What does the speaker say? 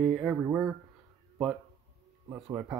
Everywhere, but that's what I